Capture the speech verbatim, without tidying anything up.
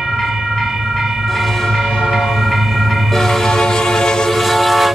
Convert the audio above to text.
(no speech)